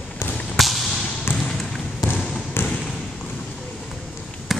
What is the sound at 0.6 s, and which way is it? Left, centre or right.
Whip, centre.